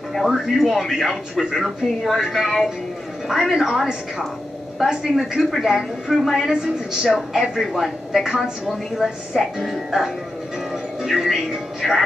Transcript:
Aren't you on the outs with Interpol right now? I'm an honest cop. Busting the Cooper gang will prove my innocence and show everyone that Constable Neyla set me up. You mean